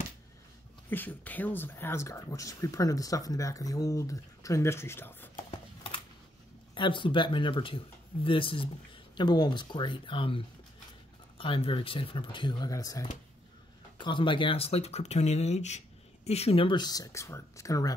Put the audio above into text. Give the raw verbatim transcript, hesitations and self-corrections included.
Issue of Tales of Asgard, which is reprinted the stuff in the back of the old Turn Mystery stuff. Absolute Batman number two. This is, number one was great. Um, I'm very excited for number two, I gotta say. Gotham by Gaslight, the Kryptonian Age. Issue number six, where it's gonna wrap.